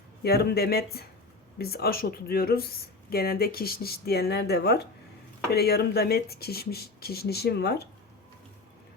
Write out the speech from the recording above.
Yarım demet, biz aşotu diyoruz. Genelde kişniş diyenler de var. Şöyle yarım demet kişnişim var.